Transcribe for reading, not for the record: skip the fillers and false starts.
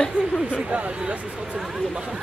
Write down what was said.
Ist egal, die lassen es trotzdem in Ruhe machen.